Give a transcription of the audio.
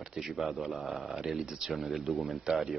Partecipato alla realizzazione del documentario.